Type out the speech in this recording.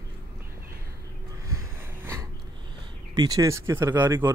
पीछे इसके सरकारी।